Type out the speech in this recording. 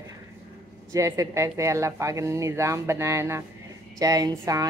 जैसे तैसे अल्लाह पाक ने निज़ाम बनाया ना, चाहे इंसान।